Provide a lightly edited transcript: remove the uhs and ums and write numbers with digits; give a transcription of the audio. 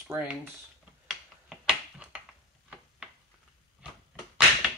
Springs.